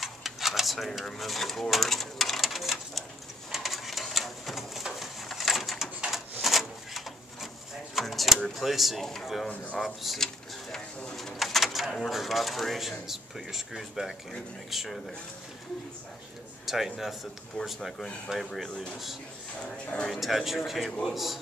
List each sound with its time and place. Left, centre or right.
0.0 s a sound: centre
1.0 s speech: centre
3.5 s a sound: centre
8.5 s speech: centre
10.2 s a sound: centre
11.1 s bird: centre
12.1 s speech: centre
16.6 s speech: centre
17.6 s speech: centre
18.4 s speech: centre
19.6 s speech: left
20.1 s speech: centre